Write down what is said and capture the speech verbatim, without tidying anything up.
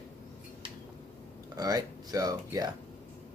Alright, so yeah.